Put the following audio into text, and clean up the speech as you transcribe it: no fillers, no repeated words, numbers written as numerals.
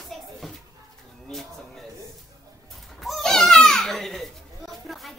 You need to miss. Yeah! You made it. No, I